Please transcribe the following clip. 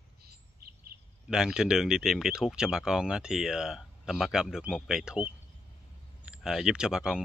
Đang trên đường đi tìm cây thuốc cho bà con thì Lâm bắt gặp được một cây thuốc giúp cho bà con.